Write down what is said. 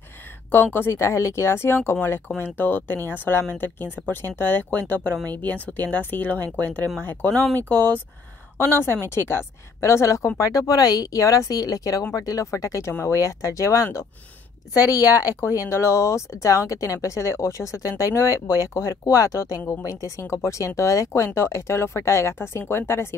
Con cositas de liquidación. Como les comento, tenía solamente el 15% de descuento, pero maybe en su tienda sí los encuentren más económicos. O no sé, mis chicas, pero se los comparto por ahí. Y ahora sí, les quiero compartir la oferta que yo me voy a estar llevando. Sería escogiendo los Down que tienen precio de 8.79. Voy a escoger 4, tengo un 25% de descuento. Esto es la oferta de gasta 50, recibe.